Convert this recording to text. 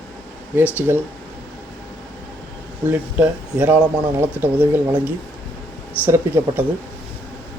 வேஷ்டிகள் உள்ளிட்ட ஏராளமான நலத்திட்ட உதவிகள் வழங்கி சிறப்பிக்கப்பட்டது.